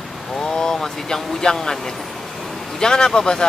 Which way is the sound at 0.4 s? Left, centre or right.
Centre.